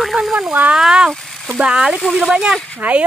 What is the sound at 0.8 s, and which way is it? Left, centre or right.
Speech, centre.